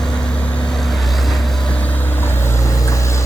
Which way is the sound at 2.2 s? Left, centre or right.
Left.